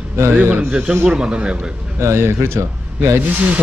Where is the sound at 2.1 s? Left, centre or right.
Right.